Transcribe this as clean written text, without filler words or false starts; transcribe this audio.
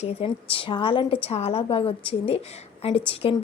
చేశాను. చాలా అంటే చాలా బాగా వచ్చింది. And chicken.